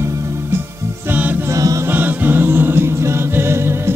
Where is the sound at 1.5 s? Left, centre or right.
Right.